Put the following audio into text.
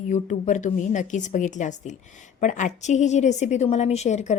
यूट्यूबवर तुम्ही नक्कीच बघितल्या असतील. पण आजची ही जी रेसिपी तुम्हाला मी शेअर करते.